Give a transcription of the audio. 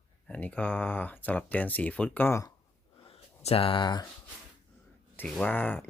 อันนี้ก็สำหรับเตียง4 ฟุตก็ จะ ถือว่า